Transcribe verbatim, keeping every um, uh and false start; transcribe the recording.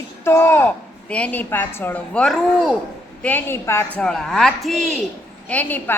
ચિત્તો, તેની પાછળ વરુ, તેની પાછળ હાથી, એની.